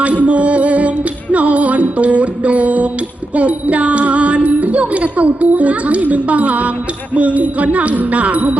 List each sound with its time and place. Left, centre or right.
0.0 s music: right